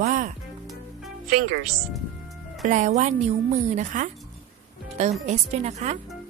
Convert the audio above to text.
ว่า Fingers. แปลว่านิ้วมือนะคะ เติม s ด้วยนะคะ